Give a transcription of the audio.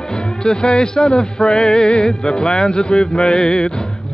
To face unafraid the plans that we've made.